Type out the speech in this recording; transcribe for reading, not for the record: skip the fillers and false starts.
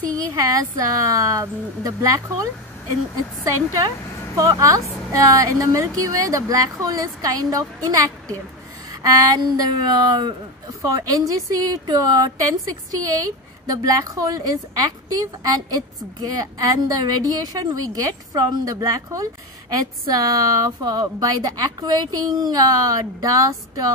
Has the black hole in its center. For us, in the Milky Way, the black hole is kind of inactive, and for NGC 1068, the black hole is active, and the radiation we get from the black hole, it's by the accreting dust.